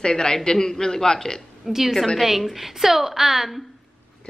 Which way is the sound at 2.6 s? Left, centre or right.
Centre.